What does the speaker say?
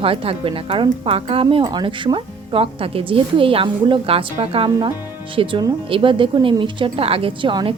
ভয় থাকবে না, কারণ পাকা আমে অনেক সময় টক থাকে। যেহেতু এই আমগুলো গাছ পাকা আম নয় সেজন্য। এবার দেখুন এই মিক্সচারটা আগের চেয়ে অনেক।